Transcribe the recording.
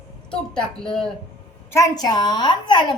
तूप टाकलं, छान छान झालं.